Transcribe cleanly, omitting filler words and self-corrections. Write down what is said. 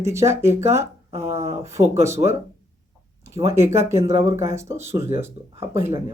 तिच्या एका फोकसवर किंवा एका केंद्रावर काय असतो? सूर्य असतो. हा पहिला नियम.